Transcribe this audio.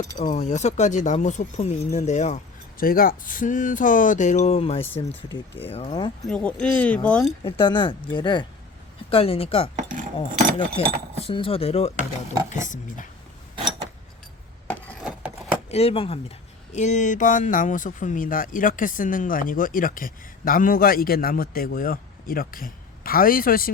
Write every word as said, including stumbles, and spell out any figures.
어, 여섯 가지 나무 소품이 있는데요. 저희가 순서대로 말씀드릴게요. 요거 일 번. 일단은 얘를 헷갈리니까 어, 이렇게 순서대로 내려놓겠습니다. 일 번 갑니다. 일 번 나무 소품입니다. 이렇게 쓰는 거 아니고 이렇게 나무가 이게 나무대고요. 이렇게 바위솔.